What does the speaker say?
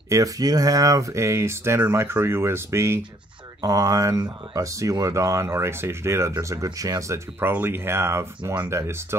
If you have a standard micro USB on a Sihuadon or XHDATA, there's a good chance that you probably have one that is still